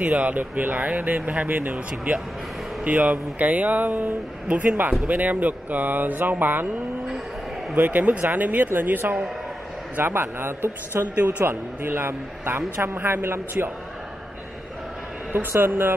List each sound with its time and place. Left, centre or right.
0.0 s speech: right
7.7 s speech: right
15.6 s speech: right